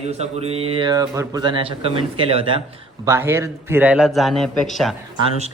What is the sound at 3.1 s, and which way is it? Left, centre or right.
A man's voice, centre.